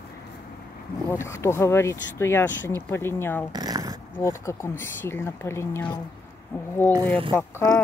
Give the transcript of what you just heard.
Вот кто говорит, что Яша не полинял. Вот как он сильно полинял. Голые бока.